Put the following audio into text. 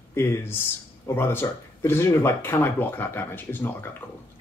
is, or rather, sorry, the decision of like, can I block that damage is not a gut call.